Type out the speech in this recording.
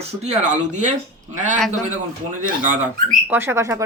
মটরশুঁটি আর আলু দিয়ে একদম দেখুন পনিরের গাদা কষা কষা।